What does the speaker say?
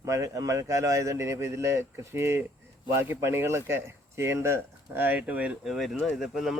മഴക്കാലം ആയതുകൊണ്ട് ഇനിയിപ്പോൾ ഇതിലെ കൃഷി ബാക്കി പണികളൊക്കെ ചെയ്യേണ്ട ആയിട്ട് വരുന്നു. ഇതിപ്പോൾ നമ്മൾ.